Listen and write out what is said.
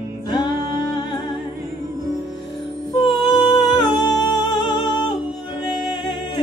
Syne. For auld.